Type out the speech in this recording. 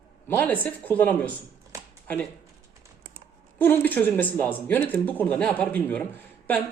Maalesef kullanamıyorsun. Hani bunun bir çözülmesi lazım. Yönetim bu konuda ne yapar bilmiyorum. Ben